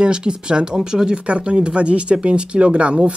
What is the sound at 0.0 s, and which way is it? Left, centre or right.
Speech, right.